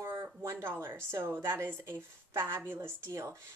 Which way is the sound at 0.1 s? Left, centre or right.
Right.